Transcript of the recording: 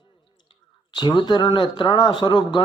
જીવતરને ત્રણા સ્વરૂપ.